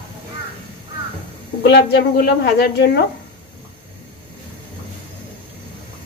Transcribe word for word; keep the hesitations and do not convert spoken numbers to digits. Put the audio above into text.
গোলাপজামগুলো ভাজার জন্য।